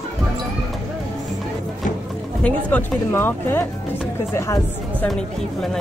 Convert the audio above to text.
I think it's got to be the market, just because it has so many people and